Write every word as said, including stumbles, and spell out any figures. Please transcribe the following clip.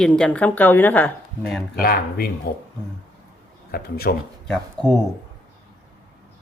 ยืนยันคำเก่าอยู่นะคะ แมนครับ ล่างวิ่งหก อืม ครับท่านผู้ชม จับคู่